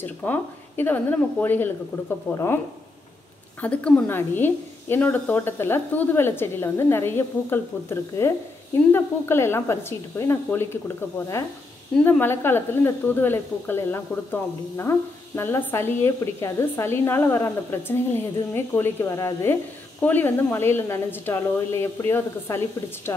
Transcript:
வச்சுருக்கோம். இதை வந்து நம்ம கோழிகளுக்கு கொடுக்க போகிறோம். அதுக்கு முன்னாடி என்னோடய தோட்டத்தில் தூதுவளை செடியில் வந்து நிறைய பூக்கள் பூத்துருக்கு. இந்த பூக்களை எல்லாம் பறிச்சுக்கிட்டு போய் நான் கோழிக்கு கொடுக்க போகிறேன். இந்த மழைக்காலத்தில் இந்த தூதுவளை பூக்கள் எல்லாம் கொடுத்தோம் அப்படின்னா நல்லா சளியே பிடிக்காது. சளினால் வர அந்த பிரச்சனைகள் எதுவுமே கோழிக்கு வராது. கோழி வந்து மழையில் நனைஞ்சிட்டாலோ இல்லை எப்படியோ அதுக்கு சளி பிடிச்சிட்டாலோ.